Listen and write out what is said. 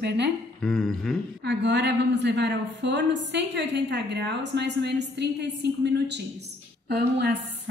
Né? Uhum. Agora vamos levar ao forno 180 graus, mais ou menos 35 minutinhos. Pão assado.